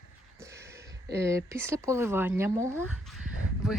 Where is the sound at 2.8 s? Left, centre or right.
Centre.